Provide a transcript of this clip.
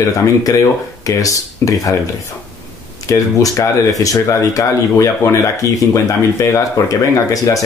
Pero también creo que es rizar el rizo, que es buscar, es decir, soy radical y voy a poner aquí 50.000 pegas porque venga, que si la